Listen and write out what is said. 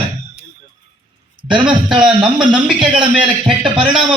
ಧರ್ಮಸ್ಥಳ ನಮ್ಮ ನಂಬಿಕೆಗಳ ಮೇಲೆ ಕೆಟ್ಟ ಪರಿಣಾಮ.